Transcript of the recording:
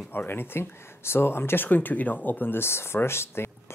Or anything. So I'm just going to open this first thing.